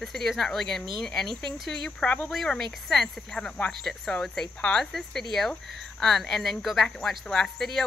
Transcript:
This video is not really going to mean anything to you probably or make sense if you haven't watched it. So I would say pause this video and then go back and watch the last video.